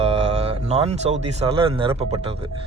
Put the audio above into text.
நான் சவுதிஸால் நிரப்பப்பட்டது.